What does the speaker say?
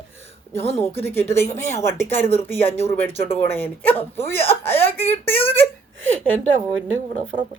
ഞാൻ നോക്കി നിൽക്കും, എന്റെ ദൈവമേ, ആ വണ്ടിക്കാർ നിർത്തി ഈ 500 മേടിച്ചോണ്ട് പോണേ. എനിക്ക് അസൂയ അയാൾക്ക് കിട്ടിയതിന്. എന്റെ പൊന്നു കൂടെ.